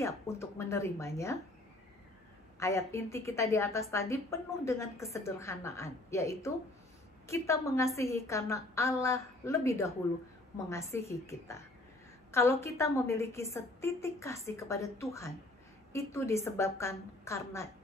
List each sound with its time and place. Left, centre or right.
0.0 s a woman's voice: centre
2.6 s a woman's voice: centre